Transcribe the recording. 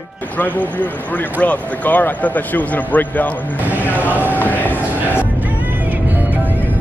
The drive over here was really rough. The car, I thought that shit was gonna break down.